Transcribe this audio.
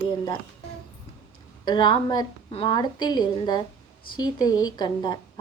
இருந்தார். ராமர் மாடத்தில் இருந்த சீதையைக் கண்டார்.